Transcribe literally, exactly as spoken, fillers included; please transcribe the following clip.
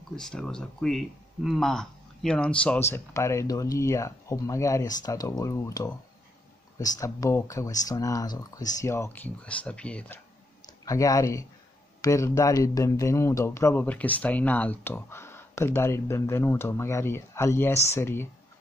Questa cosa qui, ma io non so se pareidolia o magari è stato voluto questa bocca, questo naso, questi occhi in questa pietra, magari per dare il benvenuto, proprio perché sta in alto, per dare il benvenuto magari agli esseri.